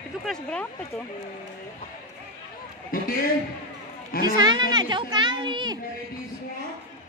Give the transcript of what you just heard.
Itu kelas berapa tuh? Oke. Di sana nak jauh kali. Ready semua?